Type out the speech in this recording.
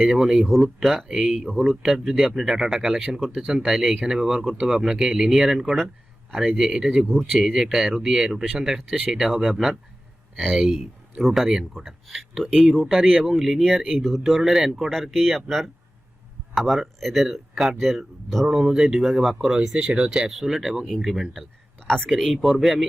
যেমন এই হলুদটার যদি আপনি ডাটাটা কালেকশন করতে চান তাহলে এখানে ব্যবহার করতে হবে আপনাকে লিনিয়ার এনকোডার। আর এই যে এটা যে ঘুরছে, এই যে একটা অ্যারো দিয়ে রোটেশন দেখাচ্ছে, সেটা হবে আপনার এই রোটারি এনকোডার। তো এই রোটারি এবং লিনিয়ার এই ধরনের এনকোডারকেই আপনার আবার এদের কার্যের ধরন অনুযায়ী দুই ভাগে ভাগ করা হয়েছে, সেটা হচ্ছে অ্যাবসোলেট এবং ইনক্রিমেন্টাল। তো আজকের এই পর্বে আমি